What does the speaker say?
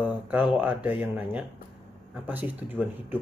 Kalau ada yang nanya, apa sih tujuan hidup?